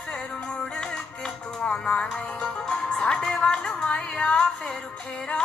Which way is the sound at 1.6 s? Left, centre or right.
Centre.